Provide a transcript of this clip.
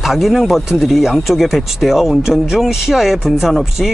다기능 버튼들이 양쪽에 배치되어 운전 중 시야에 분산 없이